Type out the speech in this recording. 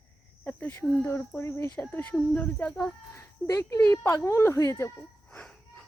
এত সুন্দর পরিবেশ, এত সুন্দর জায়গা, দেখলেই পাগল হয়ে যাব।